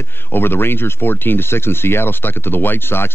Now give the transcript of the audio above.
over the Rangers 14-6, and Seattle stuck it to the White Sox.